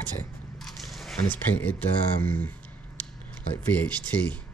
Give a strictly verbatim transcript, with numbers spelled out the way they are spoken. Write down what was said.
It. And it's painted um, like V H T.